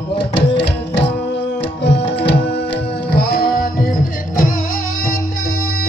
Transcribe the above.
वसे संत. पाणी पिता.